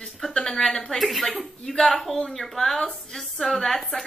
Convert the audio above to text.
Just put them in random places. Like, you got a hole in your blouse, just sew that sucker.